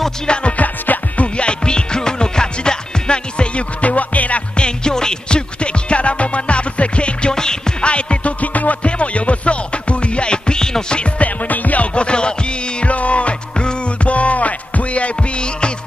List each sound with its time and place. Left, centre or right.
0.3 s music: left
0.6 s music: left
1.2 s music: left
3.8 s music: left
4.6 s music: left
5.6 s music: left
7.3 s music: left
7.8 s music: left
8.8 s music: left
11.1 s music: left
11.8 s music: left
12.8 s music: left